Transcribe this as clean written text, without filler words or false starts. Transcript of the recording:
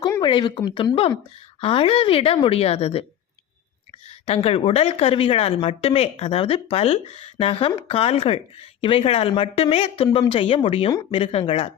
விளைவிக்கும் துன்பம் அளவிட முடியாதது. தங்கள் உடல் கருவிகளால் மட்டுமே, அதாவது பல், நகம், கால்கள் இவைகளால் மட்டுமே துன்பம் செய்ய முடியும் மிருகங்களால்.